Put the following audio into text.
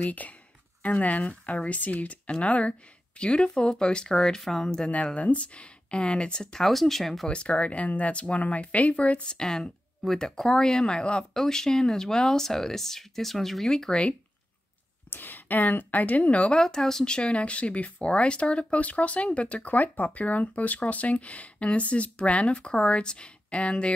Week. And then I received another beautiful postcard from the Netherlands, and it's a Tausendschon postcard, and that's one of my favorites. And with the aquarium, I love ocean as well, so this one's really great. And I didn't know about Tausendschon actually before I started Postcrossing, but they're quite popular on Postcrossing. And this is brand of cards, and they